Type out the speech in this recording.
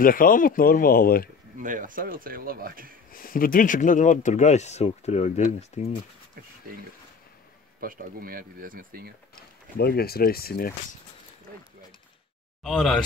Bļahamut normāli. Nē, jā, savilcējiem labāk. Bet viņš nevar tur gaisu sūkt, tur jau diezgan stingri. Viņš stingri. Pašā gumija arī diezgan stingra. Baigais reisinieks. Ārā ir.